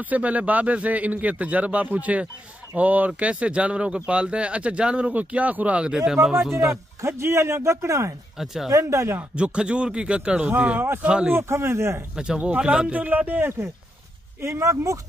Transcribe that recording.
सबसे पहले बाबे से इनके तजर्बा पूछें और कैसे जानवरों को पालते हैं। अच्छा, जानवरों को क्या खुराक देते हैं बाबा सुल्तान? खज्जी वालियां गकड़ा हैं। अच्छा, जो खजूर की कक्कड़ होती है खाली। वो खमेंदे हैं। अच्छा, वो अल्हम्दुलिल्लाह देख।